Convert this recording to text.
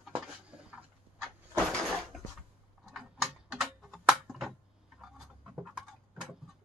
(no speech)